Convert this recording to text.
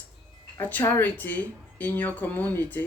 A charity in your community.